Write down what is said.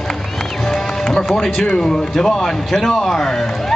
Number 42, Devon Kennard.